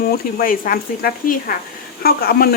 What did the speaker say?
มูถิ่มไว้ 30 นาทีค่ะ เฮาก็เอามา